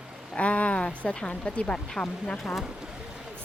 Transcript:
สถานปฏิบัติธรรมนะคะ